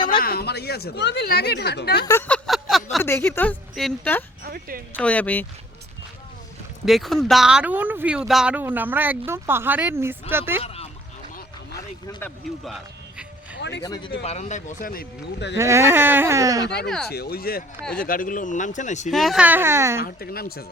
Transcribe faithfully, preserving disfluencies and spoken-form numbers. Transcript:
আমার ইয়ে আছে তো। কোনোদিন লাগে ঠান্ডা? দেখি তো টেন্টটা। আমি টেন্ট। হয়ে যাবে। দেখুন, দারুণ ভিউ, দারুণ। আমরা একদম পাহাড়ের নিচটাতে। আমার- আমার- আমার এইখানটা ভিউটা, এখানে যদি বারান্দায় বসেন, এই ভিউটা হ্যাঁ হ্যাঁ হ্যাঁ পাহাড় উঠছে, ওই যে ওই যে গাড়িগুলো নামছে না সিঁড়ি, হ্যাঁ, হ্যাঁ, হ্যাঁ। পাহাড় থেকে নামছে।